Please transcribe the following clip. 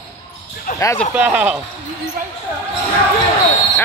That's a foul.